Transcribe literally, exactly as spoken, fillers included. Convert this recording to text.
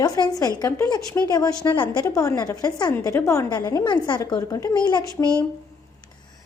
Hello friends, welcome to Lakshmi devotional. అందరూ బాగున్నారు friends? అందరూ బాగుండాలని మనసారా కోరుకుంటూ మీ లక్ష్మి.